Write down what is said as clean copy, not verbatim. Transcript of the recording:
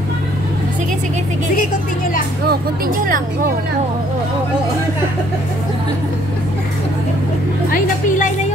Sige, sige, sige. Sige, continue lang. Oh, continue lang. Oh. Ay, napilay na yun.